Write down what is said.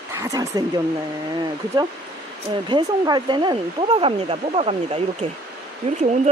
다 잘생겼네. 그죠? 배송 갈 때는 뽑아갑니다. 뽑아갑니다. 이렇게.